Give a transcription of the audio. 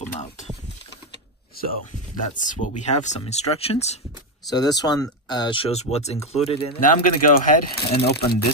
Them out. So that's what we have, some instructions. So this one shows what's included in it. Now I'm gonna go ahead and open this.